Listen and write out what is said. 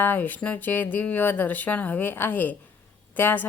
विष्णूचे दिव्य दर्शन हवे आहे. त्यासाठी.